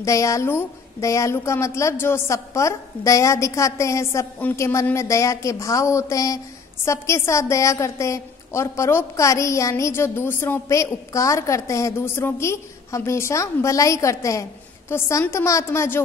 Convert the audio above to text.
दयालु, दयालु का मतलब जो सब पर दया दिखाते हैं, सब उनके मन में दया के भाव होते हैं, सबके साथ दया करते हैं। और परोपकारी यानी जो दूसरों पे उपकार करते हैं, दूसरों की हमेशा भलाई करते हैं। तो संत महात्मा जो